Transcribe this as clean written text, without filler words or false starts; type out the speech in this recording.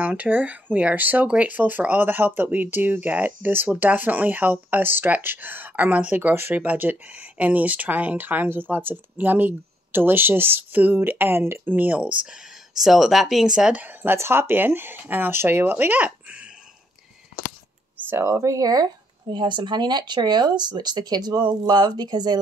Counter. We are so grateful for all the help that we do get. This will definitely help us stretch our monthly grocery budget in these trying times with lots of yummy, delicious food and meals. So that being said, let's hop in and I'll show you what we got. So over here, we have some Honey Nut Cheerios, which the kids will love because they